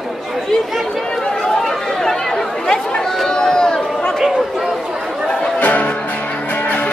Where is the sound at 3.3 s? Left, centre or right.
Centre.